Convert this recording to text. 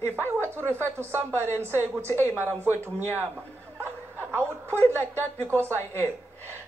If I were to refer to somebody and say ukuthi, "Hey, mara mfowethu mnyama," I would put it like that because I am.